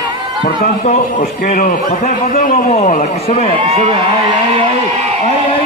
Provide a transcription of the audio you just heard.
Por tanto, os quero facer unha bola, que se vea, que se vea. Aí, aí, aí, aí, aí.